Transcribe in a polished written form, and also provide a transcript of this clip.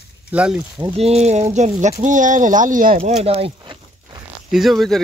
लाली। हिनजी जो लक्ष्मी आहे ने लाली आहे, ॿ ना आई। इजो भीतर।